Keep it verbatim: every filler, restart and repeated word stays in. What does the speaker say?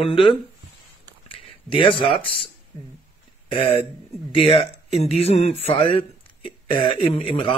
Der Satz, äh, der in diesem Fall äh, im, im Rahmen